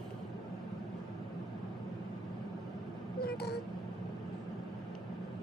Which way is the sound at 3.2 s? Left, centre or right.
Left.